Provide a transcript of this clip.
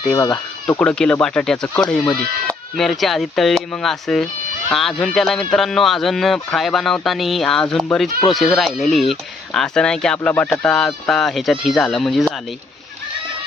ते बघा, तुकडं केलं बटाट्याचं कढईमध्ये, मिरच्या आधी तळली, मग असं अजून त्याला मित्रांनो अजून फ्राय बनवताना अजून बरीच प्रोसेस राहिलेली आहे. असं नाही की आपला बटाटा आता ह्याच्यात ही झालं म्हणजे झाले.